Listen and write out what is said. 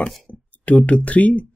2 to 3.